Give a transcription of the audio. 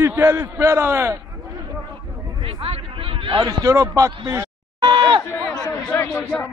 Τι θέλεις πέρα, ρε. Αριστερό μπακ.